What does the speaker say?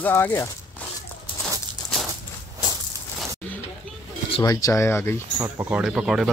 मज़ा आ गया। सो भाई चाय आ गई और पकौड़े।